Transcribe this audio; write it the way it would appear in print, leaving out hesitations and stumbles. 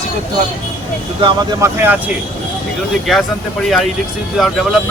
করতে হবে। শুধু আমাদের মাথায় আছে এগুলো যে গ্যাস আনতে পারি আর ইলেকট্রিসিটি আর ডেভেলপমেন্ট।